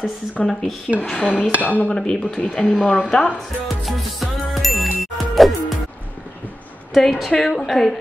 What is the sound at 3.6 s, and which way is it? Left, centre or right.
Music, centre.